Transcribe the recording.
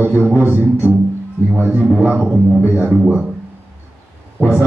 Kiongozi mtu ni wajibu wako kumwombea dua kwa.